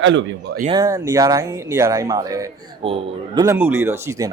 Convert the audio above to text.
အဲ့လိုမျိုးပေါ့။အရန်နေရာတိုင်းနေရာတိုင်းမှာလည်းဟိုလွတ်လပ်မှုလေးတော့ရှိသင့်။